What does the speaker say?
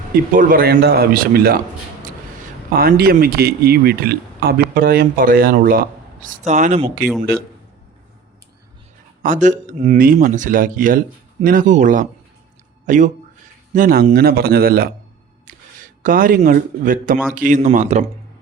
ഇപ്പോൾ പറയേണ്ട ആവശ്യമില്ല. ആൻറ്റിയമ്മയ്ക്ക് ഈ വീട്ടിൽ അഭിപ്രായം പറയാനുള്ള സ്ഥാനമൊക്കെയുണ്ട്. അത് നീ മനസ്സിലാക്കിയാൽ നിനക്ക് കൊള്ളാം. അയ്യോ, ഞാൻ അങ്ങനെ പറഞ്ഞതല്ല, കാര്യങ്ങൾ വ്യക്തമാക്കിയെന്ന് മാത്രം.